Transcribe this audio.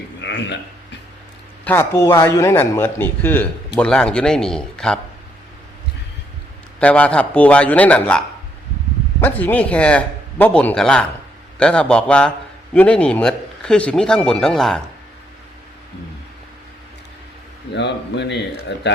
นั่นล่ะ ถ้าปู่ว่าอยู่ในนั้นหมดนี่คือบนล่างอยู่ในนี่ครับ แต่ว่าถ้าปู่ว่าอยู่ในนั้นล่ะ มันสิมีแค่บ่บนกับล่าง แต่ถ้าบอกว่าอยู่ในนี่หมดคือสิมีทั้งบนทั้งล่าง แล้วมื้อนี้อาจารย์